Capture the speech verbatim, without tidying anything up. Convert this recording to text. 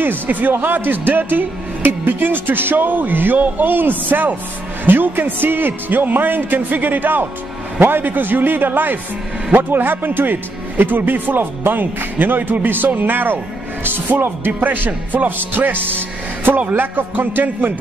Is, if your heart is dirty, it begins to show your own self. You can see it, your mind can figure it out. Why? Because you lead a life. What will happen to it? It will be full of bunk. You know, it will be so narrow, full of depression, full of stress, full of lack of contentment.